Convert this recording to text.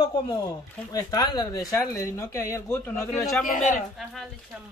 Como estándar de echarle, sino que ahí el gusto. Nosotros le echamos, mire. Ajá, le echamos.